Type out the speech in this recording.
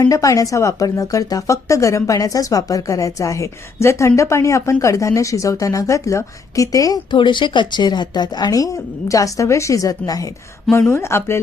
थंड पाण्याचा वापर न करता फक्त गरम पाण्याचाच वापर करायचा आहे. जर थंड पाणी आपण कडधान्य शिजवताना घातलं की ते थोडेसे कच्चे राहतात आणि जास्त वेळ शिजत नाहीत, म्हणून आपल्याला.